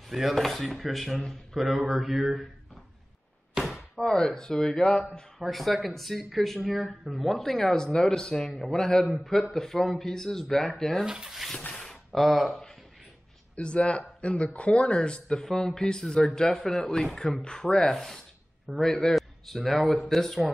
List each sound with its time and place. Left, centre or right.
0.0 s speech: centre
3.9 s speech: centre
5.4 s speech: centre
8.5 s speech: centre
8.7 s speech: centre
9.0 s speech: centre
11.1 s speech: centre
11.5 s a sound: centre
11.8 s a sound: centre
13.6 s a man's voice: left